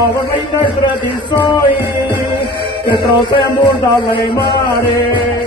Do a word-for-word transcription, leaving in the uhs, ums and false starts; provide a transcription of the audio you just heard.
Novas lindas tradições que trouxemos da além-mar.